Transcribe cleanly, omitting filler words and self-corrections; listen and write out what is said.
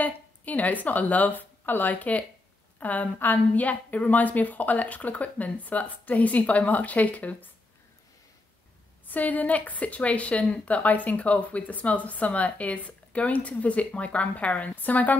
You know, it's not a love, I like it. And yeah, it reminds me of hot electrical equipment. So that's Daisy by Marc Jacobs. So the next situation that I think of with the smells of summer is going to visit my grandparents. So my